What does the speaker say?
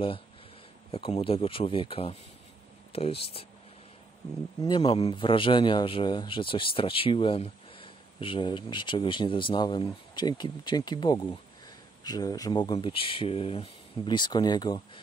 Jako młodego człowieka. To jest... Nie mam wrażenia, że coś straciłem, że czegoś nie doznałem. Dzięki Bogu, że mogłem być blisko Niego.